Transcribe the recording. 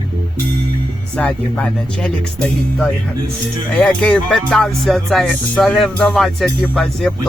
Ззаді мене челік стоїть той, який питався цей соревнуватися, типа, зі мною.